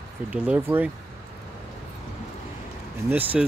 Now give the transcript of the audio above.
for delivery. And this is